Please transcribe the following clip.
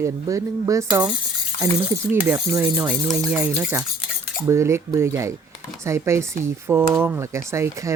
เบอร์ 1 เบอร์ 2 อันนี้มันก็จะมีแบบหน่วยน้อยหน่วยใหญ่เนาะจ้ะ เบอร์เล็กเบอร์ใหญ่ ใส่ไปสี่ฟอง แล้วก็ใส่ไข่